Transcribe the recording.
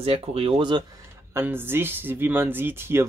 Sehr kuriose. An sich, wie man sieht, hier